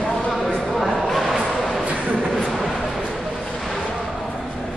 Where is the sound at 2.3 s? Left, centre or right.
Centre.